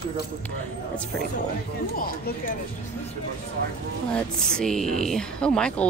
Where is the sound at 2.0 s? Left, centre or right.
Left.